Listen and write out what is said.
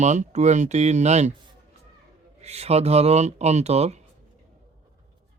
মান 29। সাধারণ অন্তর।